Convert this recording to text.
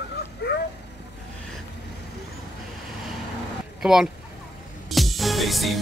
Come on. They see.